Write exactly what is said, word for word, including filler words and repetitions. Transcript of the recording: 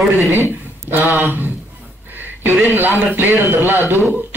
ನೋಡಿದೀನಿ. ಆ, ಇವ್ರೇನ್ ಲಾಂದ್ರ ಕ್ಲಿಯರ್ ಅಂದ್ರಲ್ಲ, ಅದು.